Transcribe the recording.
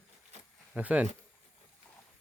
দেখছেন?